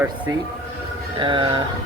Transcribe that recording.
আসছি।